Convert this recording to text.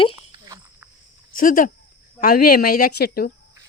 చూద్దాం. అవే మైదాకు చెట్టు.